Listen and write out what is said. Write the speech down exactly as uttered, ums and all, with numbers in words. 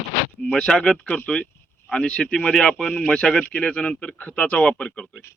मशागत करतोय आणि शेतीमध्ये आपण मशागत केल्याच्या नंतर खताचा वापर करतोय.